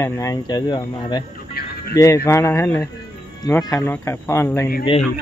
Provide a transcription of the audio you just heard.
અને અહીં કે જો અમારે બે ભાણા હે ને નોખા નોખા ફોન લઈને બેસી.